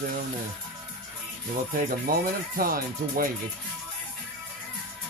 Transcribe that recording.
Soon. It will take a moment of time to wait.